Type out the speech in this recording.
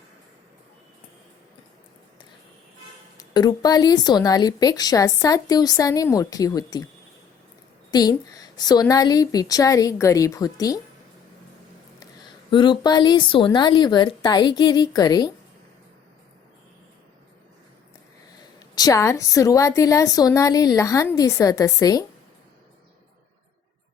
रुपाली सोनालीपेक्षा 7 दिवसांनी मोठी होती. 3. सोनाली बिचारी गरीब होती. रुपाली सोनालीवर ताईगिरी करे. 4. सुरुवातीला सोनाली लहान दिसत असे.